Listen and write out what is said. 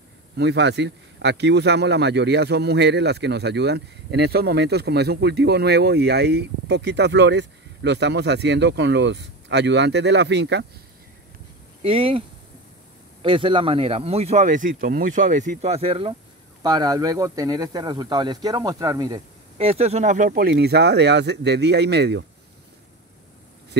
Muy fácil. Aquí usamos, la mayoría son mujeres las que nos ayudan. En estos momentos, como es un cultivo nuevo y hay poquitas flores, lo estamos haciendo con los ayudantes de la finca. Y esa es la manera, muy suavecito, muy suavecito hacerlo para luego tener este resultado. Les quiero mostrar, miren, esto es una flor polinizada de día y medio.